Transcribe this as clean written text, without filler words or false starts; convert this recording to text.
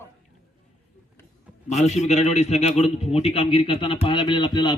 महालक्ष्मी गराडवाडी संघाकडून मोठी कामगिरी करताना पाहायला मिळेल आपल्याला.